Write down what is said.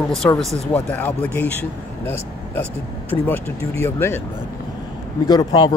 Service is what? The obligation. And that's pretty much the duty of man, man. Let me go to Proverbs.